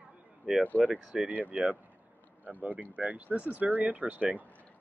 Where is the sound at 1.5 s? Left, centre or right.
Right.